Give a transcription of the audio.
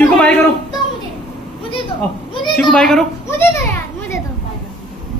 चीकू bye करो। तो मुझे दो, चीकू बाय करो। मुझे दो यार, मुझे दो।